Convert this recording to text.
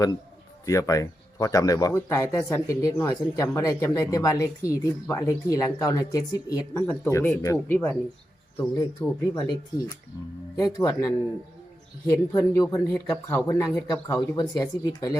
พิ่นเสียไปพอจำได้บ่ โอ้ยตายแต่ฉันเป็นเด็กน้อยฉันจำบ่ได้จำได้แต่บ้านเลขที่ที่บ้านเลขที่หลังเก่าน่ะ71มันตรงเลขธูปดิบัดนี้ตรงเลขธูปดิบ้านเลขที่ ยายทวดนั่นเห็นเพิ่นอยู่เพิ่นเฮ็ดกับข้าวเพิ่นนั่งเฮ็ดกับข้าวอยู่เพิ่นเสียชีวิตไปแล้ว